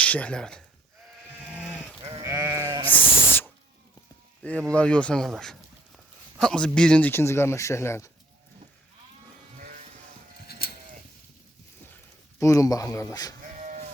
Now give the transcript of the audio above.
Eşəklərdir. Deyə bunları görsən qardaş. Hamısı birinci, ikinci qarın eşəklərdir. Buyurun baxın qardaş.